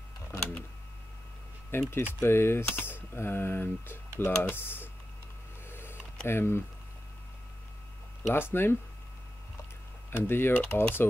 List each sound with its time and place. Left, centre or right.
1.7 s speech: left
5.7 s a sound: left
6.2 s speech: left
8.3 s speech: left
10.1 s speech: left